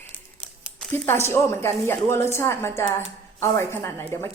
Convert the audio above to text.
พิสตาชิโอเหมือนกันนี่อยากรู้ว่ารสชาติมันจะอร่อยขนาดไหนเดี๋ยวมา